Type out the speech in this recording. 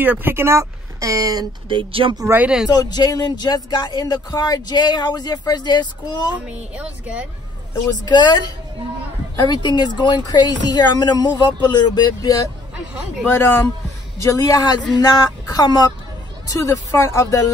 You're picking up and they jump right in. So Jalen just got in the car. Jay, how was your first day of school? I mean, it was good. It was good? Mm-hmm. Everything is going crazy here. I'm gonna move up a little bit, but I'm hungry. But Jaliyah has not come up to the front of the